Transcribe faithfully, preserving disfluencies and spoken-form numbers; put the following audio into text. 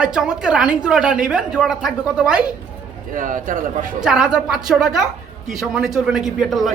চমৎকার রানিং জোড়াটা নেবেন, জোড়াটা থাকবে কত ভাই? চার হাজার পাঁচশো। চার হাজার পাঁচশো টাকা। কি সমানে চলবে নাকি বিয়েটার?